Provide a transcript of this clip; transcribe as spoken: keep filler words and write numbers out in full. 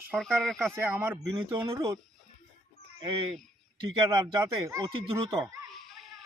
সরকারের কাছে আমার বিনীত অনুরোধ, এই ঠিকাদার যাতে অতি দ্রুত।